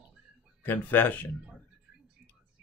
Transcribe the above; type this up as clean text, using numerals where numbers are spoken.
Confession.